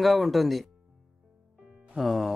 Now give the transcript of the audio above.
ఉంటుంది.